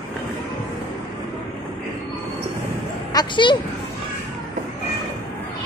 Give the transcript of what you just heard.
Akshi.